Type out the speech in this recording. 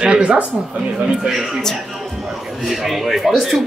Because that's Let me tell you. Oh, there's two.